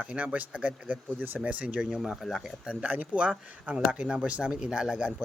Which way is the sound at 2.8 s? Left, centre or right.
Right.